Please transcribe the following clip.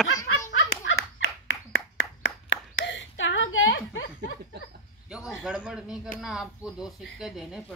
कहाँ गए? देखो गड़बड़ नहीं करना, आपको 2 सिक्के देने पड़ेंगे।